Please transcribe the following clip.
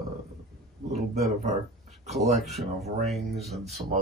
A little bit of our collection of rings and some